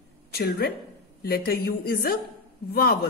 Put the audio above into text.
Children, letter U is a vowel.